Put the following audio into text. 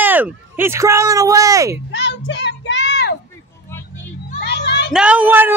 He's crawling away. Go, Tim, go! No one